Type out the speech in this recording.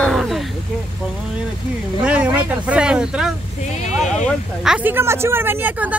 Es que cuando uno viene aquí, medio mete el freno detrás. Sí. Da vuelta. Así como Chuber venía contando.